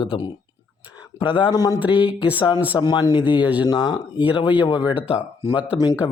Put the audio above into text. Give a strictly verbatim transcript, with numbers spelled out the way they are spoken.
స్వాగతం. ప్రధానమంత్రి కిసాన్ సమ్మాన్ నిధి యోజన ఇరవైవ విడత మొత్తం ఇంకా.